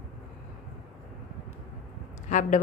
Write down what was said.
Half double.